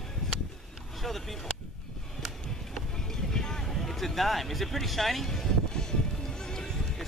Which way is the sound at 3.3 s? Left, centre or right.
Centre.